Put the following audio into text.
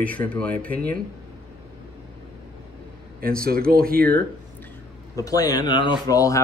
Shrimp in my opinion. And so the goal here, the plan, and I don't know if it all